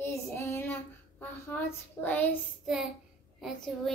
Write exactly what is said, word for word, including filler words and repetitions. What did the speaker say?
Is in a hot place that we.